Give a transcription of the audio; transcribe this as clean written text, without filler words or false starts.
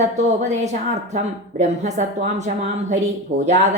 തത്വോപദേശാർത്ഥം ബ്രഹ്മസത്വാംശമാം Hari. ഭൂജാത.